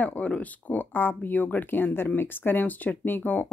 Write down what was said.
और उसको आप योगर्ट के अंदर मिक्स करें उस चटनी को।